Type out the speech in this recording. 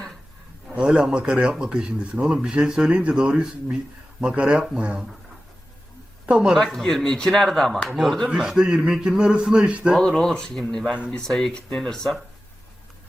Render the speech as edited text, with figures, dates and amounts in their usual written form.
Hala makara yapma peşindesin oğlum. Bir şey söyleyince doğruyu bir makara yapma ya. Tam Bak arasına. 22 nerede ama? Gördün mü? Ama 33 ile 22'nin arasına işte. Olur olur, şimdi ben bir sayıya kilitlenirsem.